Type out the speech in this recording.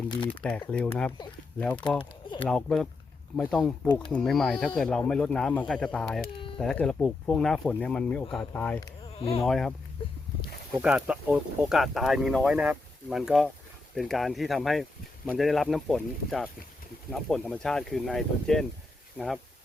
ดีแตกเร็วนะครับ แล้วก็เราก็ไม่ต้องปลูกขนุนใหม่ๆ ถ้าเกิดเราไม่รดน้ำมันก็อาจจะตาย แต่ถ้าเกิดเราปลูกช่วงหน้าฝนเนี่ยมันมีโอกาสตายมีน้อยครับ โอกาสตายมีน้อยนะครับ มันก็เป็นการที่ทำให้มันจะได้รับน้ำฝนจาก น้ำฝนธรรมชาติคือไนโตรเจนนะครับ